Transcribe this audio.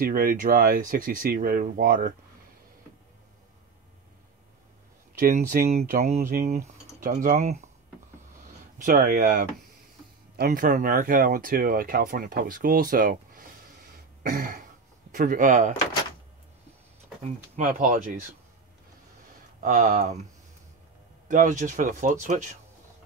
Rated dry, 60C rated water. Jinxing, Zhongxing, Zhongzong. I'm sorry, I'm from America. I went to a California public school, so for my apologies. That was just for the float switch.